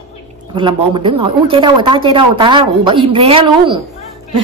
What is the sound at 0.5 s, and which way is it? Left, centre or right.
Speech, centre.